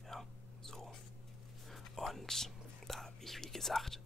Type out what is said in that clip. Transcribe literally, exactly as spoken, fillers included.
Ja, so. Und da ich, wie gesagt,